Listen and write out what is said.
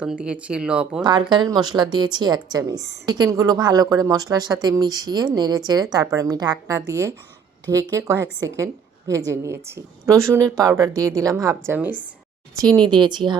দিয়েছি লবণ, বার্গারের মশলা দিয়েছি 1 চামচ। চিকেনগুলো ভালো করে মশলার সাথে মিশিয়ে নেড়ে চেড়ে তারপর আমি ঢাকনা দিয়ে ঢেকে কয়েক সেকেন্ড ভেজে নিয়েছি। রসুনের পাউডার দিয়ে দিলাম হাফ চামচ, চিনি দিয়েছি।